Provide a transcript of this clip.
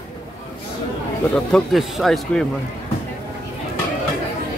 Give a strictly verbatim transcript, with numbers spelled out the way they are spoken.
Got a Turkish ice cream.